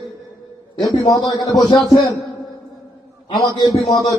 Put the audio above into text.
MP মহোদয় এখানে বসে আছেন, আমাকে এমপি মহোদয়।